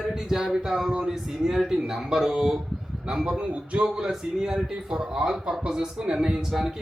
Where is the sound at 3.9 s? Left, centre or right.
Centre.